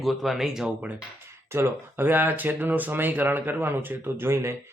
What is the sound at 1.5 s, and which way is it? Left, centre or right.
Speech, right.